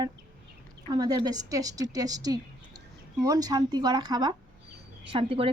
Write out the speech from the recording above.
আমাদের বেশ tasty tasty মন শান্তি করা খাবার, শান্তি করে।